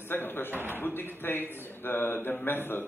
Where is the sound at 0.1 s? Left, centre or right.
Left.